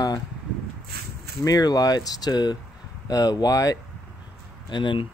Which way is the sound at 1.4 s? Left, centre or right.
Left.